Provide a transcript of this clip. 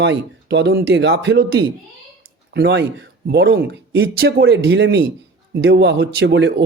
নয়, তদন্তে গাফেলতি নয়, বরং ইচ্ছে করে ঢিলেমি দেওয়া হচ্ছে বলে।